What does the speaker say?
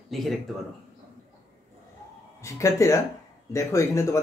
লিখে রাখতে পারো। শিক্ষার্থীরা দেখো, এখানে তোমাদের।